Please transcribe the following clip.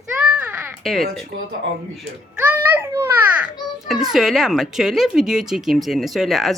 Evet. Ben çikolata almayacağım. Konuşma. Hadi söyle ama söyle, video çekeyim seninle. Söyle az.